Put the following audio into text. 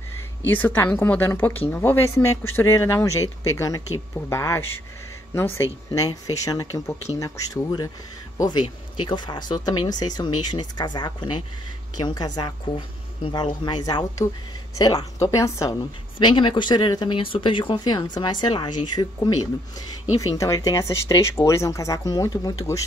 Isso tá me incomodando um pouquinho. Eu vou ver se minha costureira dá um jeito, pegando aqui por baixo. Não sei, né? Fechando aqui um pouquinho na costura. Vou ver o que que eu faço. Eu também não sei se eu mexo nesse casaco, né? Que é um casaco com um valor mais alto. Sei lá, tô pensando. Se bem que a minha costureira também é super de confiança, mas sei lá, gente, fico com medo. Enfim, então ele tem essas três cores, é um casaco muito, muito gostoso.